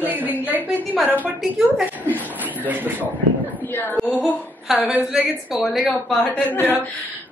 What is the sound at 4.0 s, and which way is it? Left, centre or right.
A woman's voice, centre.